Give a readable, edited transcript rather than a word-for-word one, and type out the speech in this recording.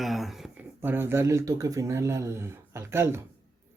Para darle el toque final al caldo.